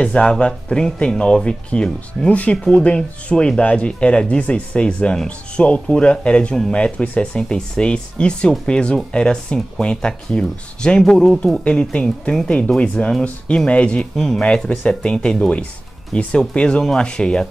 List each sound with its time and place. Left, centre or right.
0.0 s speech: centre